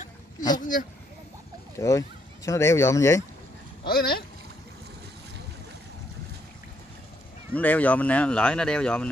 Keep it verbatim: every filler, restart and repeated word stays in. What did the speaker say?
Hả? Trời ơi, sao nó đeo giò mình vậy? Ừ nè. Nó đeo giò mình nè, lợi nó đeo giò mình.